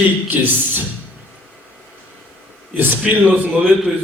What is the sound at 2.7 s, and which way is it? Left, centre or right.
Speech, right.